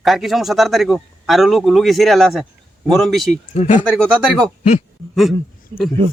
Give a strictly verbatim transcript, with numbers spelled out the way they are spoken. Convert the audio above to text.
কার কি সমস্যা তাড়াতাড়ি কো, আরো লোক লুকি সিরিয়াল আছে, গরম বেশি, তাড়াতাড়ি কো, তাড়াতাড়ি কো।